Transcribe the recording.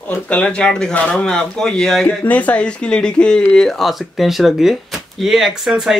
और colour chart दिखा रहा हूँ मैं आपको। ये आएगा कितने साइज की लेडी के आ सकते हैं श्रग? ये एक्सेल साइज।